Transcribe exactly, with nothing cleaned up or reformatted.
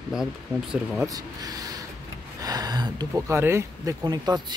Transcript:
Da, după cum observați. După care deconectați.